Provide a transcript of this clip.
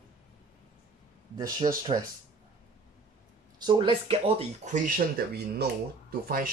The shear stress. So let's get all the equation that we know to find.